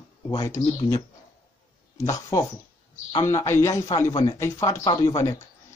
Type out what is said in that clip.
Waaye tamit du ñëpp, ndax foofu am na ay yaay Faal yu fa ne, ay faatu faatu yu fa nekk.